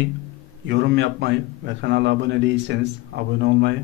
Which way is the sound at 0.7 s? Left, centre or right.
Right.